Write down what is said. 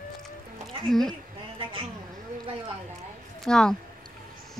Ngon.